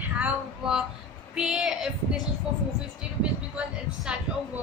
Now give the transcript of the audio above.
Have pay if this is for 450 rupees because it's such a